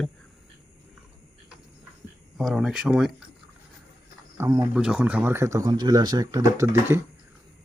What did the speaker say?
আবার অনেক সময় আম্মু আব্বু যখন খাবার খায় তখন চলে আসে 1টা 1:30টার দিকে।